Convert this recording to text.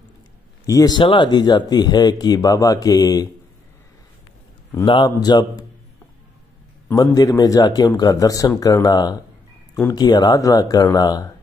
ये सलाह दी जाती है कि बाबा के नाम जप, मंदिर में जाके उनका दर्शन करना, उनकी आराधना करना।